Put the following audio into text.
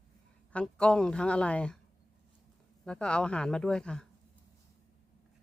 ทั้งกล้องทั้งอะไร แล้วก็เอาอาหารมาด้วยค่ะ